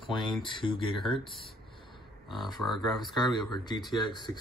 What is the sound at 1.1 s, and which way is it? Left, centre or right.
Speech, centre.